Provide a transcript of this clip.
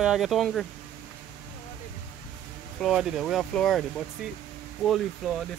I get hungry. Flour did it. We have flour already, but see, whole wheat flour this.